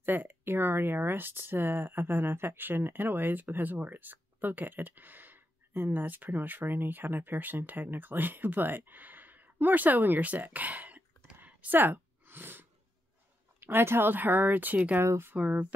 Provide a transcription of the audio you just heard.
That you're already at risk of an infection anyways because of where it's located. And that's pretty much for any kind of piercing technically, but more so when you're sick. So I told her to go for